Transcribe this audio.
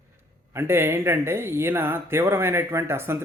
అంటే ఏంటంటే ఈయన తీవ్రమైనటువంటి అసంతృప్తి.